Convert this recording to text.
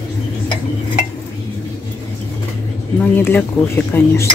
Но не для кофе, конечно.